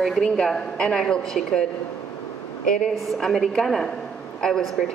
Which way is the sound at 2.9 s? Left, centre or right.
Centre.